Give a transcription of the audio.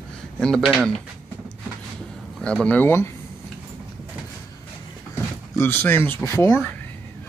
In the bin. Grab a new one. Do the same as before.